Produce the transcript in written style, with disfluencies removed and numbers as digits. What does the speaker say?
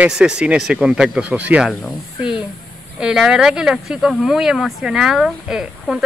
Meses sin ese contacto social, ¿no? Sí, la verdad que los chicos muy emocionados, junto.